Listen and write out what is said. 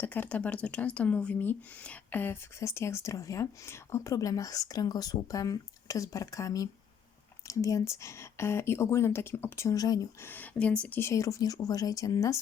Ta karta bardzo często mówi mi w kwestiach zdrowia o problemach z kręgosłupem czy z barkami, więc i ogólnym takim obciążeniu. Więc dzisiaj również uważajcie na